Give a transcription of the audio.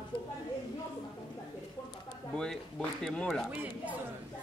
Botemola.